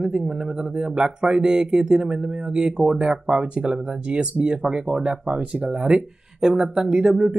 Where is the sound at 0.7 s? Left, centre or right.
Centre.